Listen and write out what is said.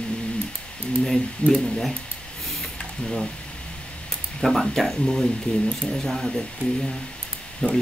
Nền biên ở đây. Rồi các bạn chạy mô hình thì nó sẽ ra được cái nội.